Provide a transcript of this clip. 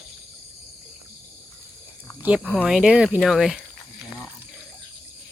เก็บหอยเด้อพี่น้องเอ้ย